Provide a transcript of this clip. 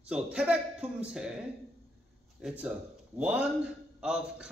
So Taebaek Poomsae, it's a one of